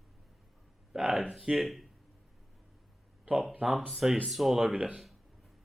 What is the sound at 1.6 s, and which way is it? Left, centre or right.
Speech, centre.